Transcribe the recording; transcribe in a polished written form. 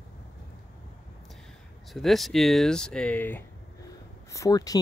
So this is a 14